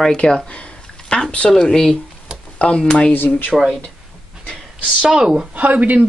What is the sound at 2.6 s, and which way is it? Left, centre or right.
Speech, centre.